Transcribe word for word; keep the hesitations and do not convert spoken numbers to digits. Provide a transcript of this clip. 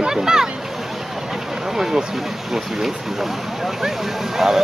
Ah, moi je m'en souviens, je m'en souviens aussi. Ah ouais.